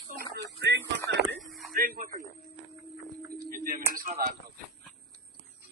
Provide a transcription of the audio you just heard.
Spraying కొడతారండి, spraying కొట్టండి. 15 minutes లో రాలిపోతాయి.